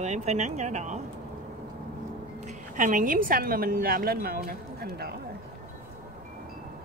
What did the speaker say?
Em phơi nắng cho nó đỏ. Hàng này nhím xanh mà mình làm lên màu nè, nó thành đỏ rồi.